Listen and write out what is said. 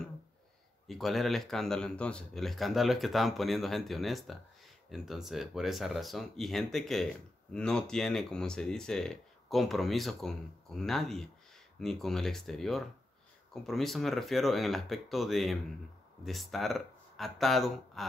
¿Y cuál era el escándalo entonces? El escándalo es que estaban poniendo gente honesta. Entonces, por esa razón. Y gente que no tiene, como se dice, compromisos con nadie, ni con el exterior. Compromiso me refiero en el aspecto de estar atado a